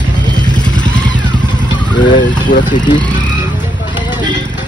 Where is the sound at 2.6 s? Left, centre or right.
Centre.